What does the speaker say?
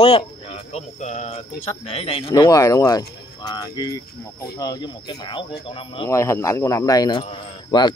Á. Có một cuốn sách để đây nữa. Đúng rồi, đúng rồi. Và ghi một câu thơ với một cái mão của cậu Năm nữa. Đúng rồi, hình ảnh của Năm đây nữa. Và.